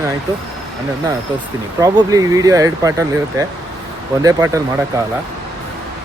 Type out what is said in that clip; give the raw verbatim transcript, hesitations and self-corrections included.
ಆಯಿತು ಅನ್ನೋದನ್ನ ತೋರಿಸ್ತೀನಿ. ಪ್ರಾಬಬ್ಲಿ ಈ ವಿಡಿಯೋ ಎರಡು ಪಾರ್ಟಲ್ಲಿ ಇರುತ್ತೆ, ಒಂದೇ ಪಾರ್ಟಲ್ಲಿ ಮಾಡೋಕ್ಕಾಗಲ್ಲ.